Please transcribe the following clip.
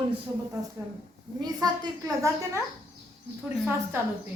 सोबत असल्या मी सात्विकला जाते ना, थोडी फास्ट चालवते.